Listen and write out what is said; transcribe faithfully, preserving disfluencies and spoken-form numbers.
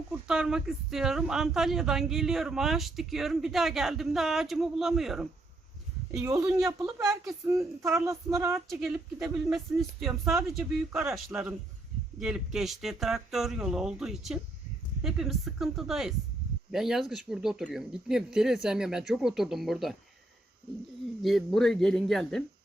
Kurtarmak istiyorum. Antalya'dan geliyorum, ağaç dikiyorum. Bir daha geldiğimde ağacımı bulamıyorum. E, Yolun yapılıp herkesin tarlasına rahatça gelip gidebilmesini istiyorum. Sadece büyük araçların gelip geçtiği traktör yolu olduğu için hepimiz sıkıntıdayız. Ben yaz kış burada oturuyorum. Gitmiyorum. Tire sevmiyorum. Ben çok oturdum burada. Buraya gelin geldim.